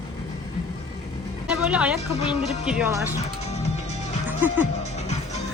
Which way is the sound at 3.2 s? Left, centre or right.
Centre.